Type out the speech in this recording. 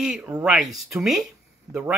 Rice. To me, the